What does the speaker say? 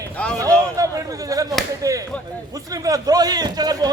Down down Jaganmohan Reddy, ముస్లింల ద్రోహి జగన్మోహన్.